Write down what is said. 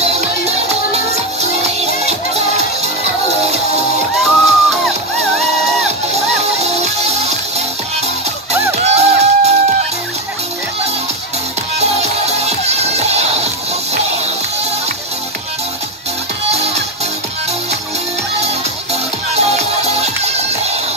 날 보면 자꾸 이렇게.